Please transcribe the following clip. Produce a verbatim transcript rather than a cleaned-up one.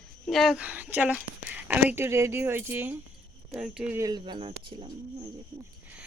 যাই হোক, চলো, আমি একটু রেডি হয়েছি, তো একটু রিল বানাচ্ছিলাম।